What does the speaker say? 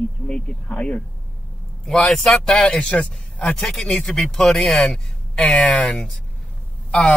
To make it higher. Well, it's not that. It's just a ticket needs to be put in, and.